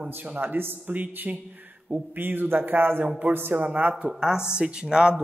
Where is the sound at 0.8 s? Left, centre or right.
Right.